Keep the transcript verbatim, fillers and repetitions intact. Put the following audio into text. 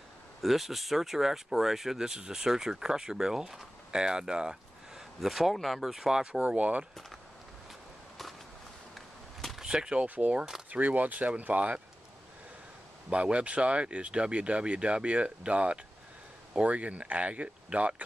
This is Searcher Exploration. This is the Searcher Crusher Mill, and uh, the phone number is five four one, six oh four, three one seven five. My website is w w w dot oregon agate dot com.